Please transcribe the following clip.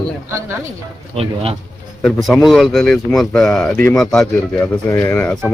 அதனால இங்க கொடுத்துருக்கோம். ஓகேவா? சார், இப்போ சமூக வலைத்தளத்தில் சும்மா அதிகமாக தாக்கு இருக்குது. அது.